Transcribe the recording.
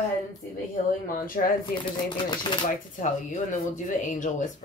Ahead and see the healing mantra and see if there's anything that she would like to tell you, and then we'll do the angel whisper.